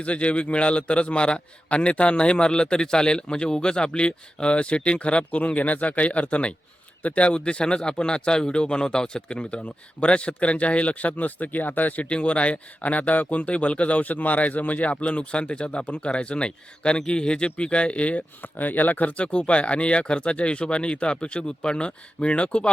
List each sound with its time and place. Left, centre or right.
0.0 s a man's voice: left
12.0 s a man's voice: left